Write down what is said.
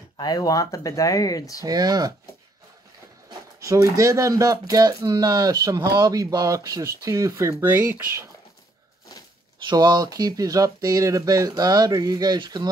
I want the Bedards. Yeah. So we did end up getting some hobby boxes too for breaks. So I'll keep you updated about that, or you guys can